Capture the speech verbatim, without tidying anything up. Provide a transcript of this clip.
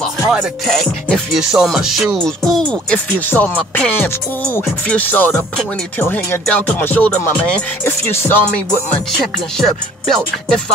A heart attack if you saw my shoes, ooh, if you saw my pants, ooh, if you saw the ponytail hanging down to my shoulder, my man, if you saw me with my championship belt, if I